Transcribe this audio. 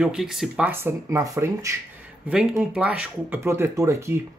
O que que se passa na frente. Vem um plástico protetor aqui.